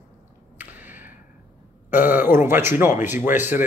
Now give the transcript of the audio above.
Ora non faccio i nomi, si può essere